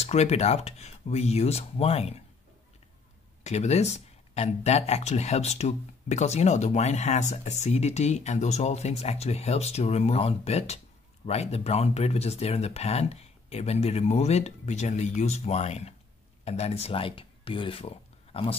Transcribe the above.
Scrape it out, we use wine. Clear with this? And that actually helps to, because you know the wine has acidity and those all things actually helps to remove brown bit, right? The brown bit which is there in the pan, when we remove it, we generally use wine, and that is like beautiful. I must.